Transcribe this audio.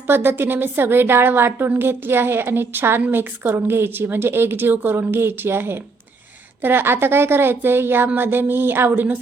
पद्धतीने मी सगळी डाळ वाटून घेतली आहे आणि छान मिक्स करून घ्यायची, म्हणजे एकजीव करून घ्यायची आहे. तर आता काय करायचं आहे, यामध्ये मी आवडीनुसार.